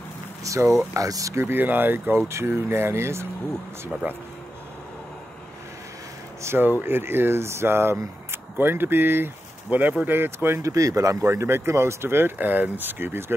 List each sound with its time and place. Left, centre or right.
0.4 s speech: right
1.3 s speech: right
6.4 s speech: right
10.7 s speech: right